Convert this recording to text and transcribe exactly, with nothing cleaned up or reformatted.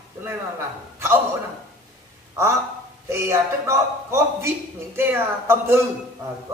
Cho nên là, là thở nổi nè. Đó, thì à, trước đó có viết những cái à, tâm thư à,